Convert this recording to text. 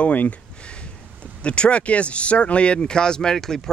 Going. The truck is certainly isn't cosmetically